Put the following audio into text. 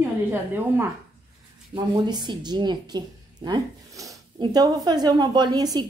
Ele já deu uma amolecidinha aqui, né? Então, eu vou fazer uma bolinha assim.